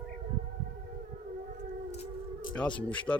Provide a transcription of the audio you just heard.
Yasin kuşlar.